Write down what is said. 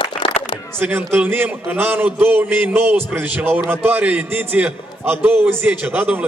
Să ne întâlnim în anul 2019, la următoarea ediție a 20-a, da, domnule?